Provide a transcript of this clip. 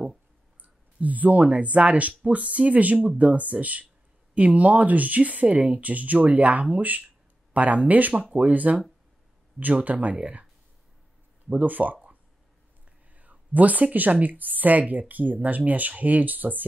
Zonas, áreas possíveis de mudanças e modos diferentes de olharmos para a mesma coisa de outra maneira. Mudou o foco. Você que já me segue aqui nas minhas redes sociais,